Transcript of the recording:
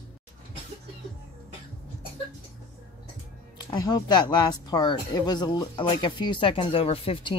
I hope that last part, it was like a few seconds over 15